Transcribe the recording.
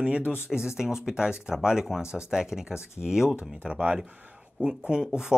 Unidos existem hospitais que trabalham com essas técnicas que eu também trabalho, com o foco.